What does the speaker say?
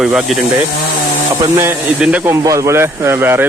ഒഴിവാക്കിയിട്ടുണ്ട്. അപ്പൊ ഇന്ന് ഇതിന്റെ കൊമ്പോ അതുപോലെ വേറെ.